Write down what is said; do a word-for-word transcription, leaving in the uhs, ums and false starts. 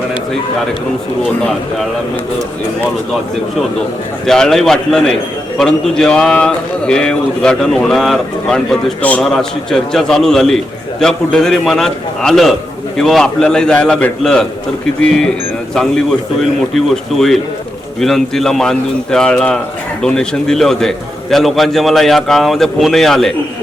करण्याचाही कार्यक्रम सुरू होता, त्यावेळेला मी तर इन्व्हॉल्व होतो, अध्यक्ष होतो, त्यावेळेलाही वाटलं नाही. परंतु जेव्हा हे उद्घाटन होणार, प्राणप्रतिष्ठा होणार अशी चर्चा चालू झाली, तेव्हा कुठेतरी मनात आलं की बाबा आपल्यालाही जायला भेटलं तर किती अं, चांगली गोष्ट होईल, मोठी गोष्ट होईल. विनंतीला मान देऊन त्यावेळेला डोनेशन दिले होते. त्या लोकांचे मला या काळामध्ये फोनही आले.